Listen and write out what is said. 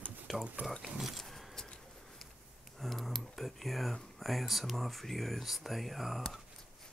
Dog barking. But yeah, ASMR videos, they are.